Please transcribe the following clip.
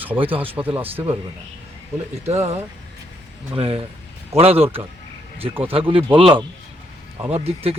সবাই তো হাসপাতালে আসতে পারবে না, বলে এটা মানে করা দরকার। যে কথাগুলি বললাম আমার দিক থেকে।